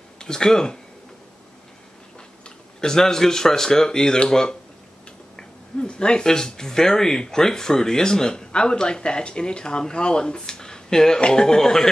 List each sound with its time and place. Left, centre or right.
0.2 s speech: centre
2.8 s speech: centre